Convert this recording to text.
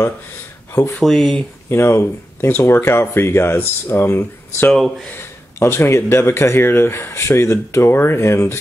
Hopefully, you know, things will work out for you guys. So I'm just going to get Debica here to show you the door and